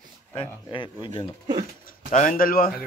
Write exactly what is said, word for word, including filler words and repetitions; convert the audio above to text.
Eh, eh, uy, dyan oh. Tayong dalawa.